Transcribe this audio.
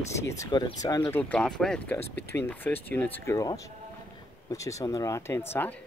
See, it's got its own little driveway. It goes between the first unit's garage, which is on the right hand side.